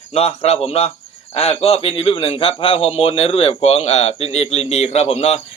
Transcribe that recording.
เนาะครับผมเนาะก็เป็นอีกรูปหนึ่งครับผ้าฮอร์โมนในรูปแบบของกรีนเอกรีนบีครับผมเนาะ